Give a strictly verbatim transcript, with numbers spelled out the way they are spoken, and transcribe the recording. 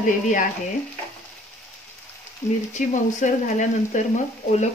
झालेली आहे. मिरची मऊसर झाल्यानंतर मग ओलं.